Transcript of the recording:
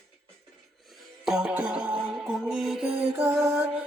탁한 공기가.